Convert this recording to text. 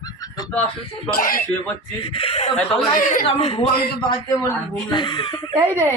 তোর তো অসুস্থ শরীর, তুই শুয়ে পড়ছিস। তাই তোকে আমি ঘুম, আমি তো বাড়িতে বলি ঘুম লাগছে। এই রে।